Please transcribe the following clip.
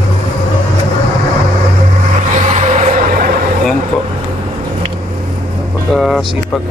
Ayan po. Napakasipag.